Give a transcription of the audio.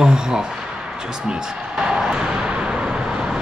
Oh, just missed.